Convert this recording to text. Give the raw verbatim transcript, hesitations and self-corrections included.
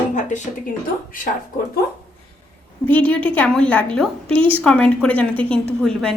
ভাতের সাথে কিন্তু সার্ভ করব। ভিডিওটি কেমন লাগলো প্লিজ কমেন্ট করে জানাতে কিন্তু ভুলবেন।